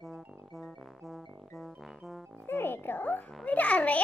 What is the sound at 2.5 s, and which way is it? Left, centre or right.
Music, left.